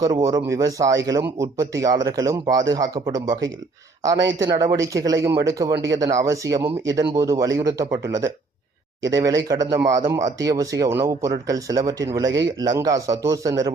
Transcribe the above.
நுகர்வோரும் விவசாயிகளும் உற்பத்தியாளர்களும் பாதுகாக்கப்படும் வகையில் அனைத்து நடவடிக்கைகளையும் எடுக்க வேண்டியதன் அவசியமும் இதன்போது வலியுறுத்தப்பட்டுள்ளது. இதேவேளை கடந்த மாதம் அத்தியாவசிய உணவுப் பொருட்கள் சிலவற்றின் விலையை லங்கா சதோச நிறுவனம்.